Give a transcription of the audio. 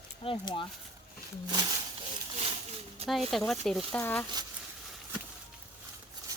ได้หัว ใส่ตั้งว่าเต็มตา